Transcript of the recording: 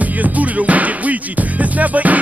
It's booty the wicked Ouija. It's never easy.